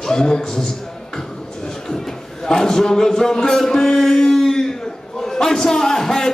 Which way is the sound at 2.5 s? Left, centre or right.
Centre.